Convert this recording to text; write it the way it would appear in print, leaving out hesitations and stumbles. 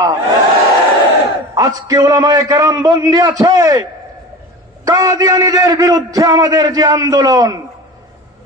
আজকে ওলামায়ে কেরাম বন্দী আছে। কাদিয়ানীদের বিরুদ্ধে আমাদের যে আন্দোলন।